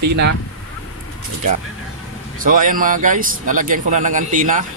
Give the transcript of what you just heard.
Antenna. Teka. So ayan mga guys, nalagyan ko na ng antenna.